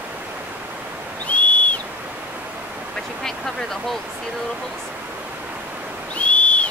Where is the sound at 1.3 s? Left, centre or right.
Left.